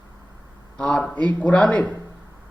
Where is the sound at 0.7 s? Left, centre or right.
Centre.